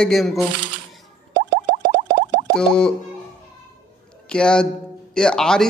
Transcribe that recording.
Game को। तो क्या ये आ रही।